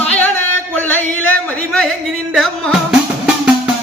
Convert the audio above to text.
கொள்ளையிலே மதிமயங்கி நின்ற அம்மா.